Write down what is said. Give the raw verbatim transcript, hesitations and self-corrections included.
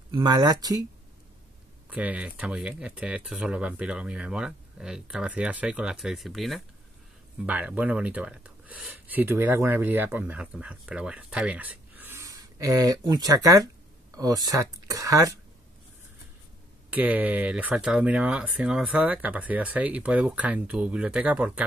Malachi, que está muy bien. Este, estos son los vampiros que a mí me molan. Eh, capacidad seis con las tres disciplinas. Vale, bueno, bonito, barato. Si tuviera alguna habilidad, pues mejor que mejor. Pero bueno, está bien así. Eh, un Chacar o Sakhar, que le falta dominación avanzada, capacidad seis, y puede buscar en tu biblioteca por